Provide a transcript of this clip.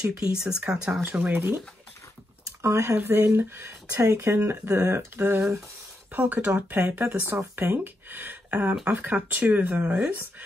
Two pieces cut out already. I have then taken the polka dot paper, the soft pink. I've cut two of those.